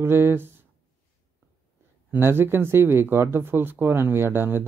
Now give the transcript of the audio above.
Progress. And as you can see, we got the full score and we are done with